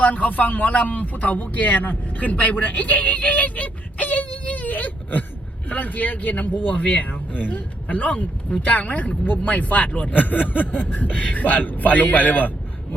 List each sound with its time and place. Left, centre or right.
0.0 s speech: left